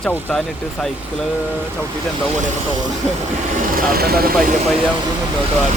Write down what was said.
ചവിട്ടാനിട്ട് cycle ചവിട്ടിയിട്ട് എന്തോ പോലെയൊക്കെ തോന്നുന്നു. അപ്പോൾ എന്തായാലും പയ്യെ പയ്യെ നമുക്ക് മുന്നോട്ട് പോകാം.